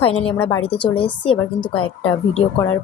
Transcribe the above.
Finally আমরা বাড়িতে চলে এসেছি। এবার কিন্তু কয়েকটা ভিডিও করার।